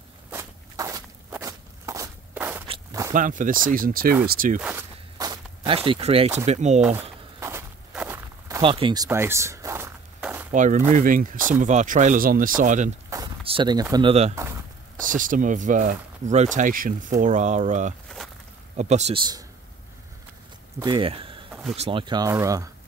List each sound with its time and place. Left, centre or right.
0.3 s walk: centre
3.1 s speech: right
4.6 s speech: centre; by 6.8 s right
7.3 s walk: centre
10.5 s speech: right
13.1 s speech: centre
14.3 s a sound: centre
15.0 s speech: right
18.0 s a sound: centre
18.8 s speech: right
20.8 s speech: centre